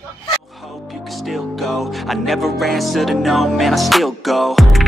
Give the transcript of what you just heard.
Hope you can still go. I never answer to no, man, I still go.